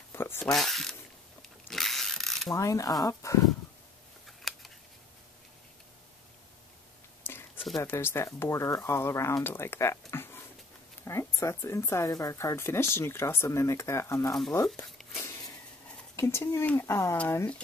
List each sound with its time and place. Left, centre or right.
0.1 s zipper: left
0.5 s speech: centre
1.7 s mechanisms: centre
2.5 s speech: left
4.5 s scissors: centre
7.2 s a sound: left
7.8 s speech: left
16.2 s speech: left